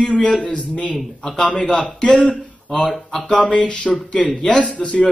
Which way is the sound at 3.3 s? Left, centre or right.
Left.